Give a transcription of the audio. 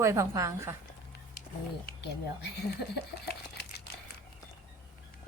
วยพังๆค่ะ นี่แกะไม่ออก